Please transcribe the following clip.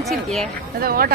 ಚಿಂತೆಯೇ. ಅದು ಓಟ.